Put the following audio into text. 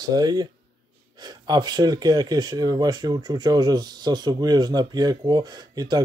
A wszelkie jakieś właśnie uczucia, że zasługujesz na piekło i tak.